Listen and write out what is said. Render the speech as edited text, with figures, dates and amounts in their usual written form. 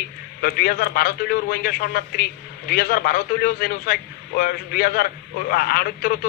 2012 óileyo Rohingya córnarthi, 2012 óileyo jenosaid, 2078 ot